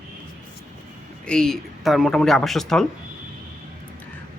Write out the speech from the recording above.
এই তার মোটামুটি আবাসস্থল।